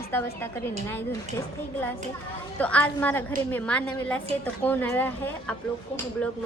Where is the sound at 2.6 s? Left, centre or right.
Centre.